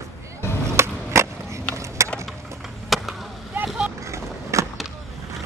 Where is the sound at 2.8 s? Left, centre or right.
Centre.